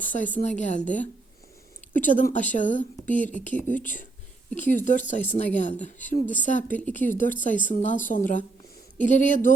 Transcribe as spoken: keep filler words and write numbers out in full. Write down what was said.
Sayısına geldi. üç adım aşağı bir, iki, üç, iki yüz dört sayısına geldi. Şimdi Serpil iki yüz dört sayısından sonra ileriye doğru.